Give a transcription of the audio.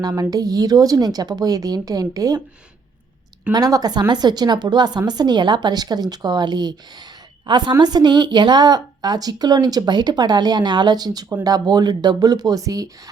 ఉన్నామంటే ఈరోజు నేను చెప్పబోయేది ఏంటి అంటే, మనం ఒక సమస్య వచ్చినప్పుడు ఆ సమస్యని ఎలా పరిష్కరించుకోవాలి, ఆ సమస్యని ఎలా ఆ చిక్కులో నుంచి బయటపడాలి అని ఆలోచించకుండా బోలెడు డబ్బులు పోసి.